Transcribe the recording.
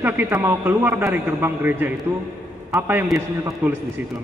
Jika kita mau keluar dari gerbang gereja itu, apa yang biasanya tertulis di situ?